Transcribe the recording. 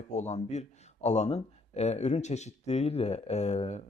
Olan bir alanın ürün çeşitliliğiyle.